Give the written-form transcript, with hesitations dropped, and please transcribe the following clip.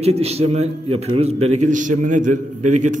Bereket işlemi yapıyoruz. Bereket işlemi nedir? Bereket